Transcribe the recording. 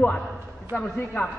Kita bersikap.